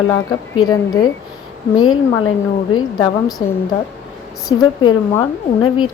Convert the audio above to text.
பிறந்து மேல்மலையனூரில் தவம் செய்தார். சிவபெருமான் உணவிற்கு.